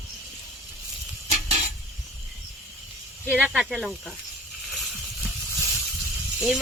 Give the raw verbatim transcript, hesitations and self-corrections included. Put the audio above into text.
চেরা কাঁচা লঙ্কা। এই।